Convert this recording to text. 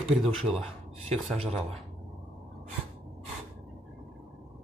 Придушила, всех сожрала.